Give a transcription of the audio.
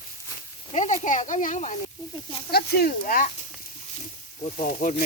เห็นแต่แขวกับหยังบาดนี้ มีแต่แขวกับเสือ โคตรพ่อโคตรแม่